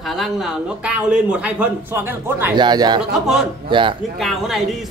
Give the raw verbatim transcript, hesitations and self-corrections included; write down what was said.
Khả năng là nó cao lên một hai phân so với cái cốt này. Dạ, dạ. Nó thấp hơn. Dạ. Nhưng cào cái này đi.